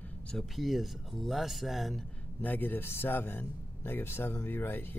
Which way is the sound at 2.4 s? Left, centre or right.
Left.